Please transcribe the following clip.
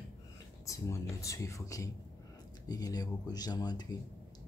Timoun, ret swiv, ok? Li genlè poko janm antre.